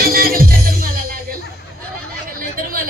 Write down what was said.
लागेल नाही तर मला लागेल, लागेल नाही तर मला.